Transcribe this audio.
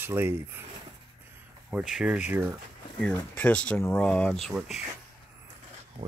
Sleeve, which here's your piston rods, which